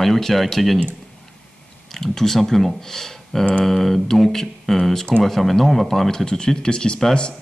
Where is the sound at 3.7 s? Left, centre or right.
Centre.